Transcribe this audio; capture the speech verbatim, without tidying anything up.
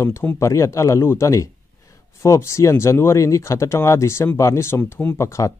Sawmthum pariat a la lut a ni. Forbes hian January ni khat atanga December ni sawmthum pakhat.